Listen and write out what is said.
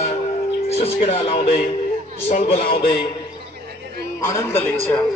सुस्केरा लाउँदै, सल्बलाउँदै आनन्द लिन्छ।